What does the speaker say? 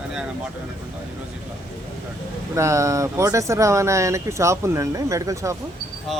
కానీ ఆయన మాట వినకుండా ఈరోజు ఇట్లా. ఇప్పుడు కోటేశ్వరరావు అనే ఆయనకి షాప్ ఉందండి, మెడికల్ షాపు.